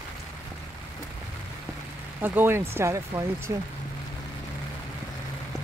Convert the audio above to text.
I'll go in and start it for you too.